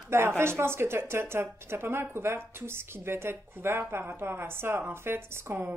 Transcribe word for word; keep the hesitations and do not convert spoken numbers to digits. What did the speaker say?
Ben, en fait, je pense que t'as, t'as, t'as, t'as pas mal couvert tout ce qui devait être couvert par rapport à ça. En fait, ce qu'on